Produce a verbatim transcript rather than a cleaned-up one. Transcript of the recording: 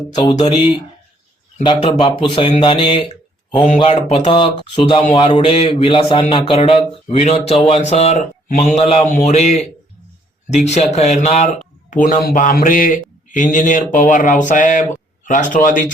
Chaudhari, doctor Bapu Saindane, home guard पथक, सुदाम वारुडे, विलास अण्णा कर्डक, विनोद Chavan sir, Mangala More, दीक्षा Khairnar, Poonam Bhamre, engineer Pawar Raosaheb, Rashtrawadi.